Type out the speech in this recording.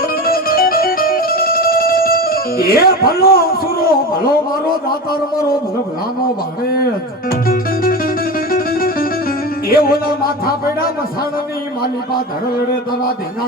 એ ભલો સુરો ભલો મારો દાતાર, મારો ભલભલાનો ભાણેજ. એ ઓલા માથા પડ્યા મસાણની માલિપા ધરલડે તારા ધીંગા.